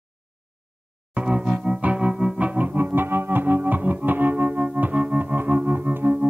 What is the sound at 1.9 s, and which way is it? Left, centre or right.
Music, centre.